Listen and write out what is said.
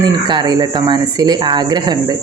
എനിക്കറിയില്ല കേട്ടോ. മനസ്സിൽ ആഗ്രഹമുണ്ട്.